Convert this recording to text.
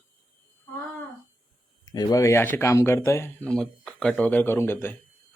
हे बघा, हे असे काम करताय, मग कट वगैरे करून घेत आहे.